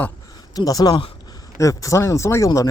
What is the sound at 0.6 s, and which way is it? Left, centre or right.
Speech, left.